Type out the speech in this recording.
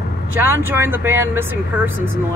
John joined the band Missing Persons in the